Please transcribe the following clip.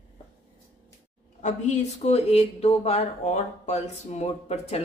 अभी इसको एक दो बार और पल्स मोड पर चला।